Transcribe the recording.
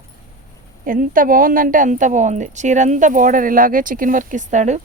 ఎంత బాగుందంటే అంత బాగుంది. చీరంతా బార్డర్ ఇలాగే చికెన్ వర్క్ ఇస్తాడు.